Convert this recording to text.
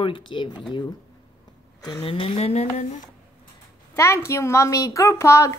Forgive you. Thank you, Mommy. Group hug.